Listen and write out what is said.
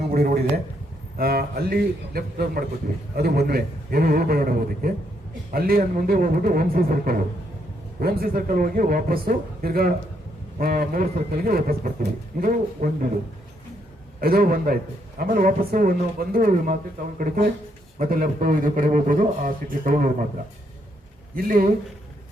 ಗುಡಿ ರೋಡ್ ಇದೆ, ಅಲ್ಲಿ ಲೆಫ್ಟ್ ಟರ್ನ್ ಮಾಡ್ಕೋತೀವಿ. ಅದು ಒನ್ ವೇ, ಏನು ಹೂ ಬಡಾವಣೆ ಹೋಗೋದಕ್ಕೆ. ಅಲ್ಲಿ ಅಂದ್ ಮುಂದೆ ಹೋಗ್ಬಿಟ್ಟು ಓಂಸಿ ಸರ್ಕಲ್, ಓಂಸಿ ಸರ್ಕಲ್ ಹೋಗಿ ವಾಪಸ್ಸು ತಿರ್ಗಾ ಮೋರ್ ಸರ್ಕಲ್ಗೆ ವಾಪಸ್ ಬರ್ತೀವಿ. ಇದು ಒಂದಾಯ್ತು. ಆಮೇಲೆ ವಾಪಸ್ಸು ಒಂದು ಬಂದು ಮತ್ತೆ ಟೌನ್ ಕಡೆಗೆ ಮತ್ತೆ ಲೆಫ್ಟ್ ಇದು ಕಡೆ ಹೋಗ್ಬೋದು, ಆ ಸಿಟಿ ಟೌನ್ ಅವ್ರು ಮಾತ್ರ. ಇಲ್ಲಿ.